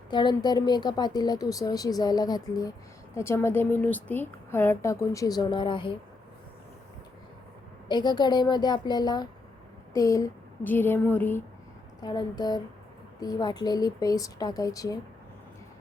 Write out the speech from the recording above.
त्यानंतर मी एका पातेल्यात उसळ शिजायला घातली आहे. त्याच्यामध्ये मी नुसती हळद टाकून शिजवणार आहे. एका कढईमध्ये आपल्याला तेल, जिरे, मोहरी, त्यानंतर ती वाटलेली पेस्ट टाकायची आहे.